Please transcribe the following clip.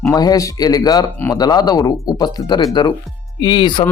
ಮಹೇಶ್ ಎಲಿಗಾರ್ ಮೊದಲಾದವರು ಉಪಸ್ಥಿತರಿದ್ದರು. ಈ.